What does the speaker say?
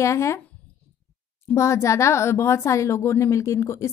है। बहुत ज़्यादा, बहुत सारे लोगों ने मिलकर इनको इस।